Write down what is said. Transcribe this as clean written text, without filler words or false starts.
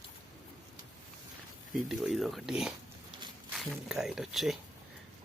ఇదిగో ఇది ఒకటి కాయలు వచ్చాయి.